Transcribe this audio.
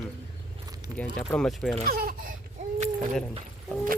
ఇంకేం చెప్పడం మర్చిపోయాను, అదేనండి.